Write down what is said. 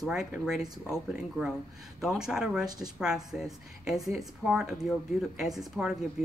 Ripe and ready to open and grow. Don't try to rush this process, as it's part of your beautiful.